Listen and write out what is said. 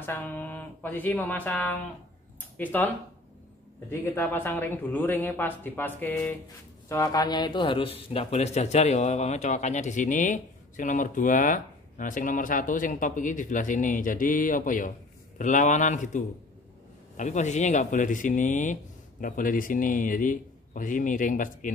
Posisi memasang piston. Jadi kita pasang ring dulu, ringnya pas dipaske coakannya itu harus tidak boleh sejajar ya. Pokoknya coakannya di sini sing nomor 2, nah sing nomor 1 sing top ini di sebelah sini. Jadi apa ya, berlawanan gitu. Tapi posisinya nggak boleh di sini, nggak boleh di sini. Jadi posisi miring pas.